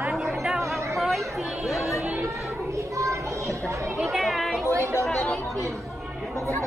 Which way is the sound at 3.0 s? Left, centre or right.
Right.